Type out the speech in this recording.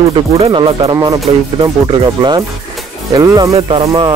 கூட நல்லா தரமான பிளைவுட் தான் போட்டிருக்காப்புல. எல்லாமே தரமாக.